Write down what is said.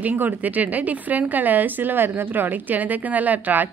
കൊടുത്തിട്ടുണ്ട്. ഡിഫറെൻറ്റ് കളേഴ്സിൽ വരുന്ന പ്രോഡക്റ്റാണ്. ഇതൊക്കെ നല്ല അട്രാക്റ്റീവ്.